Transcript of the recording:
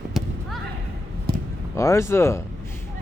나이스.